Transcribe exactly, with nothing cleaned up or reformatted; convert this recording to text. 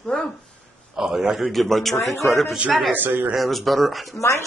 Mm. Oh, you're not going to give my turkey credit, but you're going to say your ham is better? My